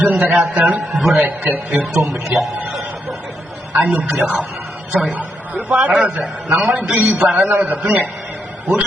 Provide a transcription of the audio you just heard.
തരാത്താണ് ഇവിടെയൊക്കെ ഏറ്റവും വലിയ അനുഗ്രഹം. സോറി, നമ്മളിപ്പോ ഈ പറയുന്നതൊക്കെ പിന്നെ ഒരു.